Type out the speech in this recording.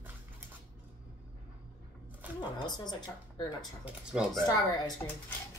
I don't know. It smells like chocolate, or not chocolate. Smells bad. Strawberry ice cream.